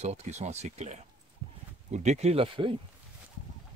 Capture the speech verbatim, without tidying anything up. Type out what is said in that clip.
Sortes qui sont assez claires. Pour décrire la feuille,